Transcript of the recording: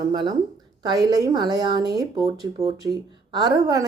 கைலை மலையானே போற்றி போற்றி. அரவணை.